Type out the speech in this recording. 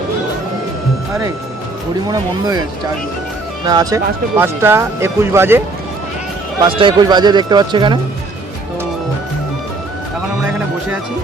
আরে ঘড়ি মনে হয় বন্ধ হয়ে গেছে, চার্জ না আছে। 5টা 21 বাজে, 5টা 21 বাজে দেখতে পাচ্ছ এখানে। তো এখন আমরা এখানে বসে আছি।